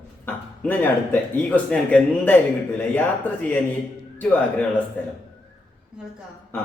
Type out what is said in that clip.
ആ, എന്നാ ഞാൻ അടുത്ത ഈ ക്വസ്റ്റ്യൻ എനിക്ക് എന്തായാലും കിട്ടൂല. യാത്ര ചെയ്യാൻ ഏറ്റവും ആഗ്രഹമുള്ള സ്ഥലം? നിങ്ങൾക്കാ? ആ.